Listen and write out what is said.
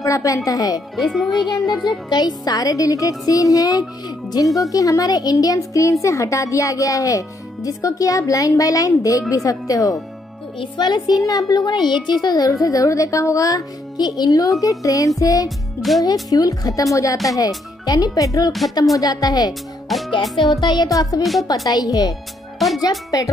कपड़ा पहनता है। इस मूवी के अंदर जो कई सारे डिलीटेड सीन हैं जिनको कि हमारे इंडियन स्क्रीन से हटा दिया गया है, जिसको कि आप line by line देख भी सकते हो। तो इस वाले सीन में आप लोगों ने ये चीज तो जरूर से जरूर देखा होगा कि इन लोगों के ट्रेन से जो है फ्यूल खत्म हो जाता है, यानी पेट्रोल खत्म हो जाता है। और कैसे होता है ये तो आप सभी को पता ही है। पर जब पेट्रोल